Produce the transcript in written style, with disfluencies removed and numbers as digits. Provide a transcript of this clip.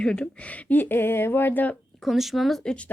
Bu arada konuşmamız 3